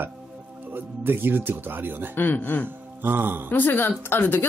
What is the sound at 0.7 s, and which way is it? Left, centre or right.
Speech, right.